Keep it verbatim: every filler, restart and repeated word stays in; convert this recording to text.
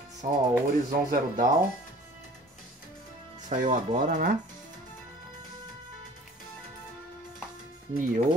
Só o Horizon Zero Dawn. Saiu agora, né? Nioh.